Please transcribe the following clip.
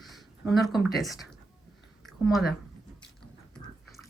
অন্যরকম টেস্ট, খুব মজা।